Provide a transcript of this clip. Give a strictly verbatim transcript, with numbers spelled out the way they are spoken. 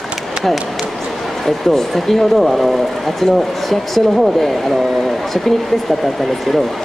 はい。えっと、先ほどあのあっちの市役所の方であの食肉フェスタってあったんですけど。